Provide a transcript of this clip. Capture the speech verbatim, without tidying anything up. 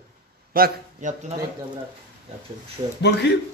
Bak yaptığına bak. Bekle bırak. Yapacak bir şey yok. Bakayım.